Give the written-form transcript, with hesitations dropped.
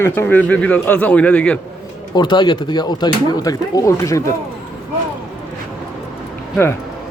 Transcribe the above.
Biraz az oyna hadi gel. Ortaya getir, gel ortaya getir, ortaya getir. O köşeye getir. He.